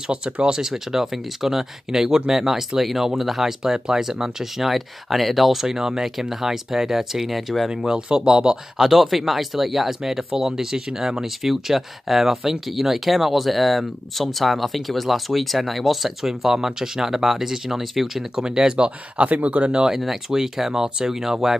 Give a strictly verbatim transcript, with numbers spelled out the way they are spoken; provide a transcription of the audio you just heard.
Was to process, which I don't think it's gonna, you know, it would make Matthijs de Ligt, you know, one of the highest paid players at Manchester United, and it'd also, you know, make him the highest paid uh, teenager um, in world football. But I don't think Matthijs de Ligt yet has made a full-on decision um, on his future. Um, I think, you know, it came out, was it, um, sometime, I think it was last week, saying that he was set to inform Manchester United about a decision on his future in the coming days. But I think we're going to know in the next week um, or two, you know, where